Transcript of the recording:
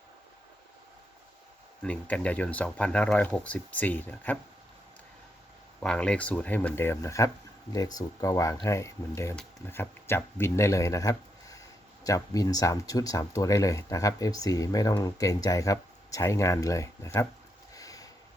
1 กันยายน 2564 นะครับ วางเลขสูตรให้เหมือนเดิมนะครับ เลขสูตรก็วางให้เหมือนเดิมนะครับ จับวินได้เลยนะครับ จับวิน 3 ชุด 3 ตัวได้เลยนะครับ FC ไม่ต้องเกรงใจครับใช้งานเลยนะครับ